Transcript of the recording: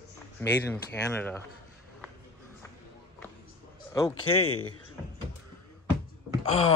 Made in Canada. Okay. Oh.